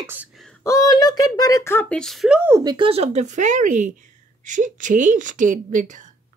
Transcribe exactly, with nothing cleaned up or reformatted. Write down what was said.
Oh, look at Buttercup. It's flew because of the fairy. She changed it with.